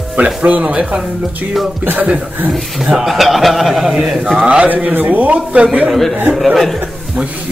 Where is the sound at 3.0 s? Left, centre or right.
Centre.